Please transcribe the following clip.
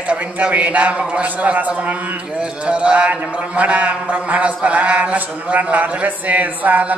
కవిం కవీనాముపమశ్రవస్తమం జ్యేష్ఠరాజం బ్రహ్మణాం బ్రహ్మణస్పదాన శృण्वन्नోతిభిస్సే.